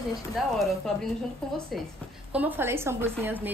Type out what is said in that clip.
Gente, que da hora, eu tô abrindo junto com vocês. Como eu falei, são blusinhas meio